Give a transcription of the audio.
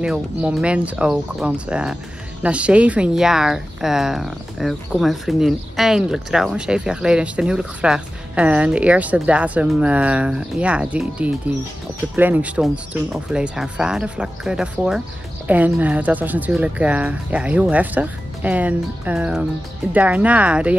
Moment ook, want na 7 jaar kon mijn vriendin eindelijk trouwen. 7 jaar geleden is ze ten huwelijk gevraagd. En de eerste datum, ja, die op de planning stond, toen overleed haar vader vlak daarvoor. En dat was natuurlijk, ja, heel heftig. En daarna, de